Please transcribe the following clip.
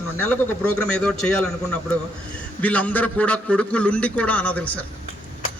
నెలకు ఒక ప్రోగ్రామ్ ఏదో ఒకటి చేయాలనుకున్నప్పుడు వీళ్ళందరూ కూడా కొడుకులుండి కూడా అనాథలు సార్.